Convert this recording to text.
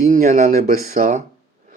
На небеса.